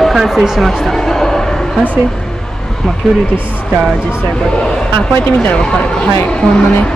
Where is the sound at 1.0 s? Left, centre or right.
Centre.